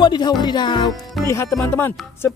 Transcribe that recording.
Wadidaw, wadidaw. Lihat teman-teman.